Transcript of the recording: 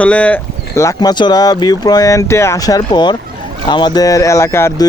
আসলে লাকমাছড়া ভিউ পয়েন্টে আসার পর আমাদের এলাকার দুই